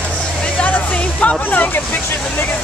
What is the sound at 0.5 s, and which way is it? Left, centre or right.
Music, left.